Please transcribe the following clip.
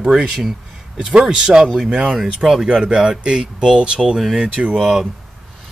Vibration. It's very solidly mounted. It's probably got about 8 bolts holding it into.